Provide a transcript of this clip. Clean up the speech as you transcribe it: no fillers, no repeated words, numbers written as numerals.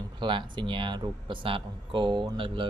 ផ្លាកសញ្ញារូបប្រាសាទអង្គរនៅលើ។